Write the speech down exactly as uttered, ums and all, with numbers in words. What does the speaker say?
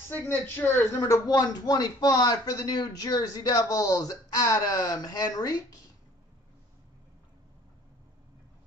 Signatures, number to one twenty-five for the New Jersey Devils, Adam Henrique.